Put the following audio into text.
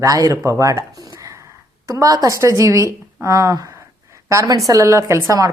ರಾಯರ ಪವಾಡ. ತುಂಬ ಕಷ್ಟಜೀವಿ. ಗಾರ್ಮೆಂಟ್ಸಲ್ಲೆಲ್ಲ ಕೆಲಸ.